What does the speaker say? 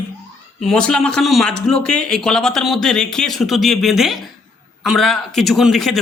মশলা মাখানো মাছগুলোকে এই কলা পাতার মধ্যে রেখে সুতো দিয়ে বেঁধে আমরা কিছুক্ষণ রেখে দেব।